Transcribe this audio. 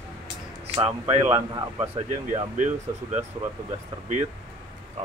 Sampai langkah apa saja yang diambil sesudah surat tugas terbit.